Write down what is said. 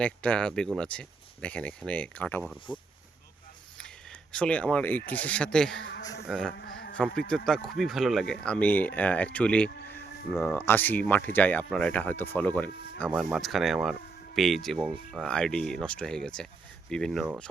একটা বেগুন আছে, দেখেন এখানে কাঁটা ভরপুর। আসলে আমার এই কৃষির সাথে সম্পৃক্ততা খুবই ভালো লাগে। আমি অ্যাকচুয়ালি আসি, মাঠে যাই, আপনারা এটা হয়তো ফলো করেন। আমার মাঝখানে আমার পেজ এবং আইডি নষ্ট হয়ে গেছে বিভিন্ন।